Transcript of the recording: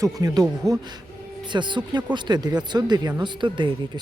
Сукню довгу. Ця сукня коштує 999.